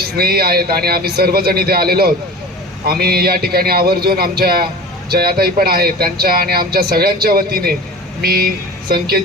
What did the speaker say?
स्नेही आहेत आणि आम्ही सर्वजण इथे आलेलो आहोत. आम्ही या ठिकाणी आवर्जून आमच्या जयाताई पण आहे, त्यांच्या आणि आमच्या सगळ्यांच्या वतीने मी संकेत.